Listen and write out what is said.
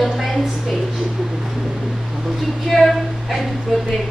Landscape, to care and to protect.